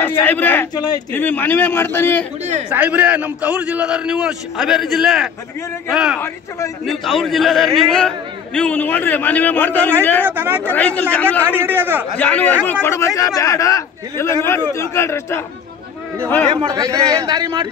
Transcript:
ಸಾಹೇಬ್ರೆ, ನಿಮಗೆ ಮನವಿ ಮಾಡ್ತಾನೆ ಸಾಹೇಬ್ರೆ, ನಮ್ ತವ್ರ ಜಿಲ್ಲೆದಾರ ನೀವು, ಹಾವೇರಿ ಜಿಲ್ಲೆ, ನೀವು ತವ್ರ ಜಿಲ್ಲೆದಾರ ನೀವು ನೋಡ್ರಿ ಮನವಿ ಮಾಡ್ತಾರ ನಿಮ್ಗೆ. ರೈತರು ಜಾನುವಾರುಗಳು ಕೊಡ್ಬೇಕಾ ಬೇಡ ಇಲ್ಲ ನೋಡ್ರಿ, ತಿಳ್ಕೊಳ್ರಿ ಅಷ್ಟ.